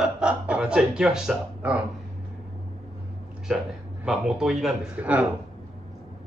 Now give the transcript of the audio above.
で、町屋行きました。そしたらね、まあ元井なんですけど、